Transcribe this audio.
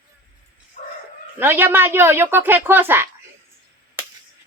No ya ma yo, yo coge cosa.